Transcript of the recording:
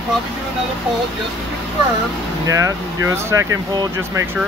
Probably do another pull just to confirm. Yeah, do a second pull, just make sure.